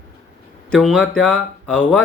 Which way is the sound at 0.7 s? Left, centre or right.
Centre.